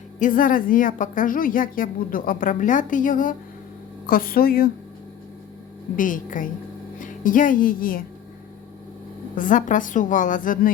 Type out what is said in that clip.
І зараз я покажу, як я буду обробляти його косою бійкою. Я її запрасувала з однієї.